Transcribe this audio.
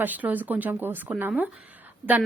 First రోజు కొంచెం కోసుకున్నాము. దాన్ని.